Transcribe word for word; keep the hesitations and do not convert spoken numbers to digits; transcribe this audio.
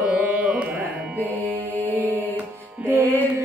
Devi.